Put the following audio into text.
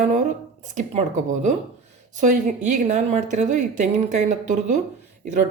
ಅನ್ನೋರು ಸ್ಕಿಪ್ ಮಾಡ್ಕೋಬೋದು. ಸೊ ಈಗ ನಾನು ಮಾಡ್ತಿರೋದು ಈ ತೆಂಗಿನಕಾಯಿನ ತುರಿದು ಇದ್ರ.